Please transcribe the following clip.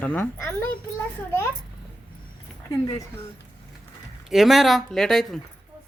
అమ్మ, ఈ పిల్ల చూడే. ఏమైరా, లేట్ అవుతుంది.